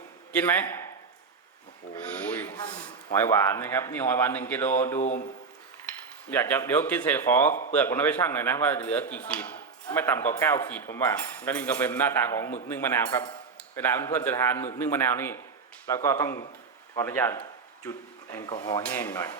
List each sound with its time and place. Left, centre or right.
0.3 s speech: centre
2.1 s speech: centre
4.9 s speech: left
6.3 s speech: centre